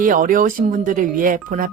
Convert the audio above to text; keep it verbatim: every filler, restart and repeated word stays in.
어려우신 분들을 위해.